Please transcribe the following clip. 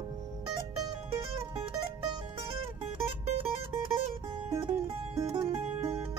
(no speech)